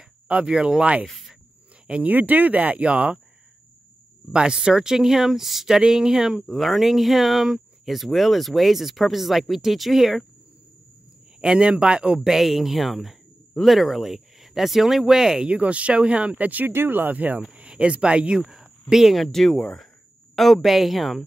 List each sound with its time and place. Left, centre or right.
0.5 s speech: centre
1.0 s speech: centre
1.9 s speech: right
4.3 s speech: centre
6.4 s speech: centre
11.4 s speech: centre
12.2 s speech: centre
15.5 s speech: right
16.7 s speech: right
17.4 s speech: right
18.4 s speech: centre